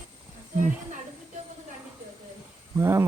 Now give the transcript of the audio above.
ആ.